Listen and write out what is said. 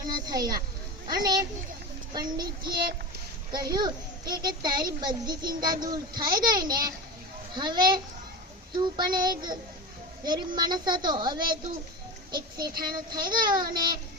થઈ ગયા અને પંડિતજીએ કહ્યું કે તારી બધી ચિંતા દૂર થઈ ગઈ ને? હવે તું પણ એક ગરીબ માણસ હતો, હવે તું એક શેઠાણો થઈ ગયો ને.